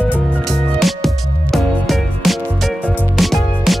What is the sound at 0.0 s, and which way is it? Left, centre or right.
Music, centre.